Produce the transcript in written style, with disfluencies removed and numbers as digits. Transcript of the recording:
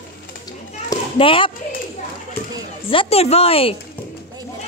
Đẹp. Rất tuyệt vời.